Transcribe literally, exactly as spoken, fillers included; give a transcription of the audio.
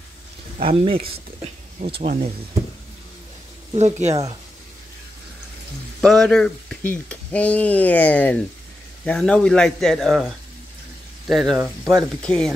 I mixed it. Which one is it? Look, y'all. Butter pecan. Y'all know we like that, uh, that, uh, butter pecan.